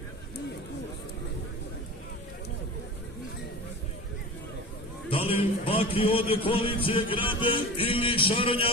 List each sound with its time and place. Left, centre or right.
5.1 s speech: left